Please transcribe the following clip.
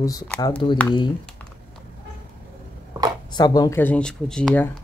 Adorei. Sabão que a gente podia